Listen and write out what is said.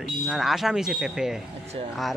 আসামিসে পেপে। আচ্ছা। আর।